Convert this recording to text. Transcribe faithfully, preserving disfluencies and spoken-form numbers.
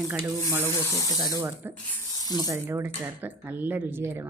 കടുകും മുളകും ഒക്കെ ഇട്ട് കടുക് വറുത്ത് നമുക്കതിന്റെ കൂടെ ചേർത്ത് നല്ല രുചികരമാണ്.